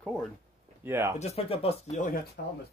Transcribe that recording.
Record. Yeah. It just picked up us yelling at Thomas.